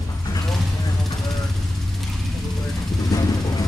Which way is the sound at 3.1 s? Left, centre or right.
Left.